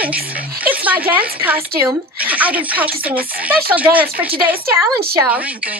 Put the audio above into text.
It's my dance costume. I've been practicing a special dance for today's talent show.